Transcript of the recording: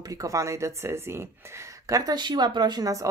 Skomplikowanej decyzji. Karta Siła prosi nas o